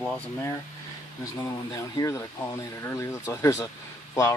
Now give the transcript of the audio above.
Blossom there. And there's another one down here that I pollinated earlier. That's why there's a flower.